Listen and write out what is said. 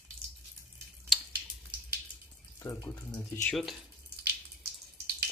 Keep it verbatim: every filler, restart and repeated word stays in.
Так вот она течет.